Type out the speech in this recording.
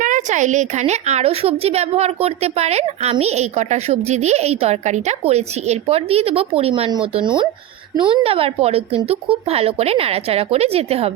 আপনারা চাইলে এখানে আরও সবজি ব্যবহার করতে পারেন। আমি এই কটা সবজি দিয়ে এই তরকারিটা করেছি। এরপর দিয়ে দেবো পরিমাণ মতো নুন। নুন দেওয়ার পরেও কিন্তু খুব ভালো করে নাড়াচাড়া করে যেতে হবে।